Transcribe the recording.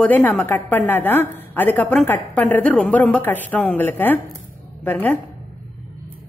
போதே நம்ம கட் பண்ணாதான் அதுக்கப்புறம் கட் பண்றது ரொம்ப ரொம்ப கஷ்டம் உங்களுக்கு. பாருங்க.